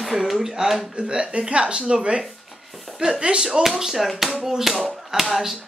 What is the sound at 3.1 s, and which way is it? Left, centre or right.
Speech, right.